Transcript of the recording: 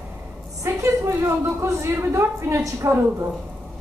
8 milyon 924 bine çıkarıldı.